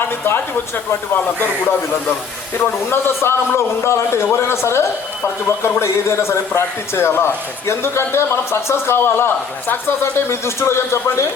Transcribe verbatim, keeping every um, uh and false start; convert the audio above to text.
దాటి వచ్చినటువంటి వాళ్ళందరూ కూడా వీళ్ళందరూ ఇటువంటి ఉన్నత స్థానంలో ఉండాలంటే ఎవరైనా సరే ప్రతి ఒక్కరు కూడా ఏదైనా సరే ప్రాక్టీస్ చేయాలా. ఎందుకంటే మనం సక్సెస్ కావాలా. సక్సెస్ అంటే మీ దృష్టిలో ఏం చెప్పండి?